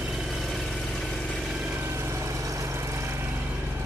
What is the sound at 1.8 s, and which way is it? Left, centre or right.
Vehicle, right.